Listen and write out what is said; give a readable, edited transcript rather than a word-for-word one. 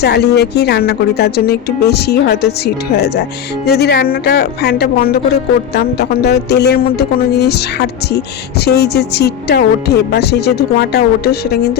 চালিয়ে রেখেই রান্না করি, তার জন্য একটু বেশি হয়তো ছিট হয়ে যায়। যদি রান্নাটা ফ্যানটা বন্ধ করে করতাম তখন ধরো তেলের মধ্যে কোনো জিনিস ছাড়ছি, সেই যে ছিটটা ওঠে বা সেই যে ধোঁয়াটা ওঠে সেটা কিন্তু।